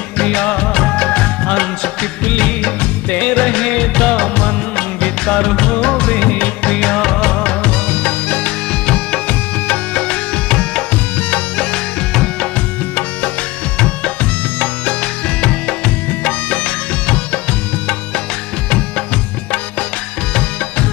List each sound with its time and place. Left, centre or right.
0.2 s music: left
3.5 s music: centre
5.2 s music: centre; by 6.7 s left
6.7 s music: centre
7.6 s music: left
8.8 s music: left
13.7 s music: left
16.1 s music: left
18.7 s music: left